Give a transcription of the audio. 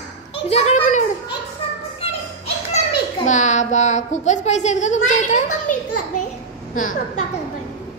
तुझ्याकडे पण एवढं? बाबा, खूपच पैसे आहेत का तुमच्या इथं? हा.